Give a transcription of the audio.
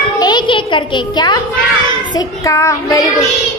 एक एक करके। क्या? सिक्का। Very good.